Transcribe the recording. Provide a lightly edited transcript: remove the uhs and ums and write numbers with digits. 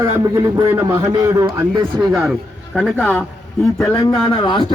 మిగిలిపోయిన మహనీయుడు అందెశ్రీ గారు. కనుక ఈ తెలంగాణ రాష్ట్ర.